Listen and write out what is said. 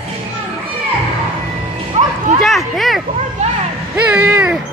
Yeah, here. Here.